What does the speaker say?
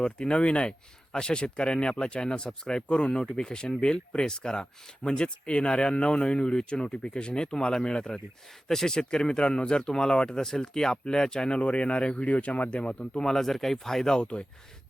वरती नवीन आहे अशा शेतकऱ्यांनी आपला चॅनल सबस्क्राईब करून notification bell press करा, म्हणजेच येणाऱ्या नवनवीन व्हिडिओचे नोटिफिकेशन हे तुम्हाला मिळत राहतील. तसेच शेतकरी मित्रांनो, जर तुम्हाला वाटत असेल की आपल्या चॅनलवर येणाऱ्या व्हिडिओच्या माध्यमातून तुम्हाला जर काही फायदा होतोय.